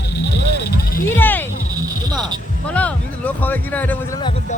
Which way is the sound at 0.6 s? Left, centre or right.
Left.